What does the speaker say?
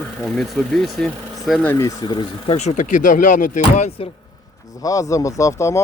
Mitsubishi, все на місці, друзі. Так що такий доглянутий лансер з газом, з автоматом.